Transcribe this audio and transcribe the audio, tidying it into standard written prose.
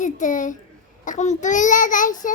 এখন তুলে যাইছে।